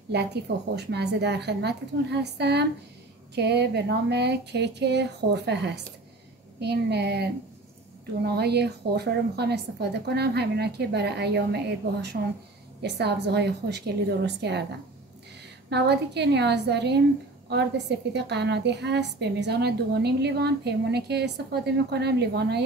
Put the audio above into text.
لطیف و خوشمزه در خدمتتون هستم که به نام کیک خرفه هست. این دونه های خرفه رو می‌خوام استفاده کنم، همینا که برای ایام عید باهاشون یه سبزه های خوشگلی درست کردم. موادی که نیاز داریم آرد سفید قنادی هست به میزان 2.5 لیوان. پیمونه که استفاده می‌کنم لیوانای.